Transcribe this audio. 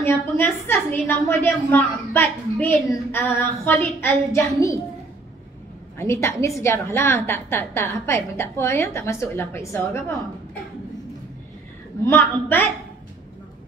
Yang pengasas ni nama dia Ma'bad bin Khalid Al-Jahni. Ha, ni tak, ni sejarah lah, tak hafal pun tak apa ya, tak masuklah periksa ke apa. Ma'bad.